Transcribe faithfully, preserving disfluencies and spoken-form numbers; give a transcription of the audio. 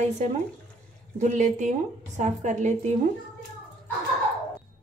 इसे मैं धुल लेती हूँ, साफ़ कर लेती हूँ।